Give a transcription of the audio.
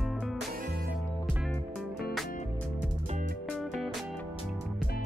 (no speech)